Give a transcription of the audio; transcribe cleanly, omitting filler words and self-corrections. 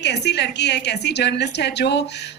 ऐसी लड़की है, एक ऐसी जर्नलिस्ट है जो।